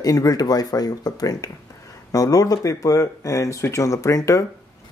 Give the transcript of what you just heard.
inbuilt Wi-Fi of the printer. Now load the paper and switch on the printer.